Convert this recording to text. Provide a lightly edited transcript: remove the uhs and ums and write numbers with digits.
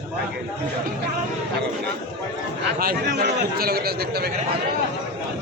ভাই, খুব চালকের কাছে দেখতে হবে এখানে।